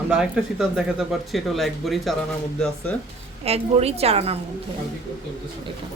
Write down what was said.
আমরা আরেকটা সীতাহার দেখাতে পারছি, এটা হলো 1 ভরি 4 আনার মধ্যে আছে। 1 ভরি 4 আনার মধ্যে। এটা।